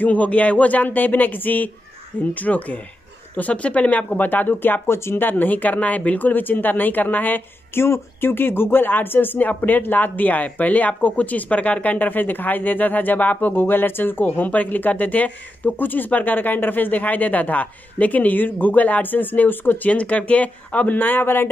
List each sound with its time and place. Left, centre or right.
0.0 s speech: left
4.8 s speech: left
5.2 s speech: left
7.7 s speech: left
19.9 s speech: left